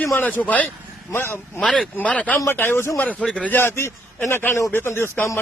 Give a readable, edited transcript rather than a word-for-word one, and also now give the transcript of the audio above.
માણસ છું ભાઈ. મારે મારા કામ માટે આવ્યો છું. મારે થોડીક રજા હતી, એના કારણે હું 2-3 દિવસ કામ.